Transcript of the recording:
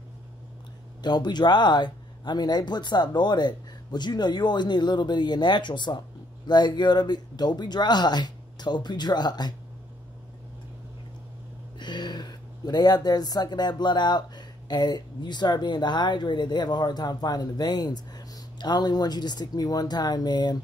Don't be dry. I mean, they put something on it, but you know, you always need a little bit of your natural something. Like, you know what I mean? Don't be dry. Don't be dry. When they out there sucking that blood out and you start being dehydrated, they have a hard time finding the veins. I only want you to stick me one time, ma'am.